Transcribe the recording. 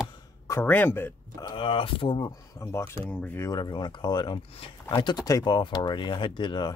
Karambit for unboxing, review, whatever you want to call it. I took the tape off already. I did a